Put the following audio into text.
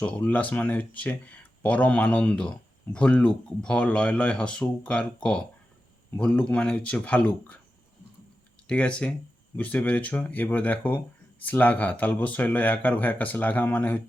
উল্লাস মানে হচ্ছে পরম আনন্দ। ভল্লুক, ভ লয় লয় হসৌকার ক, ভল্লুক মানে হচ্ছে ভালুক। ঠিক আছে, বুঝতে পেরেছ? এরপরে দেখো শ্লাঘা, তালবস্য লয় আকার ঘ একা, শ্লাঘা মানে হচ্ছে।